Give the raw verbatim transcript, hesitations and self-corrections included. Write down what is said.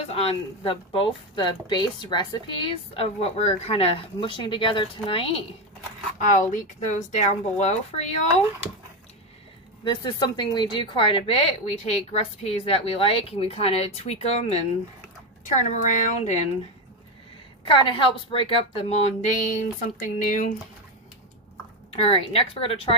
On the both the base recipes of what we're kind of mushing together tonight. I'll link those down below for y'all. This is something we do quite a bit. We take recipes that we like and we kind of tweak them and turn them around, and kind of helps break up the mundane, something new. All right, next we're gonna try